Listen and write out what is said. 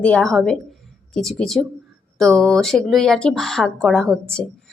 দেয়া হবে কিছু কিছু, তো সেগুলোই আর কি ভাগ করা হচ্ছে।